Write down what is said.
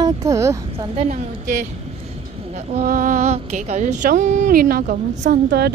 Cỡ còn đây là một chị là kể cả giống như nó có một sân tôi.